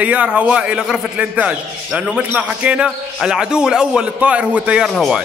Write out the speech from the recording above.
تيار هوائي لغرفة الإنتاج، لأنه مثل ما حكينا العدو الأول للطائر هو التيار الهوائي.